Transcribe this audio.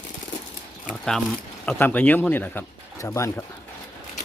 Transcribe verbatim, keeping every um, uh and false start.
เอาตามเอาตามกระเยิ้มเขานี่แหละครับ ชาวบ้านครับ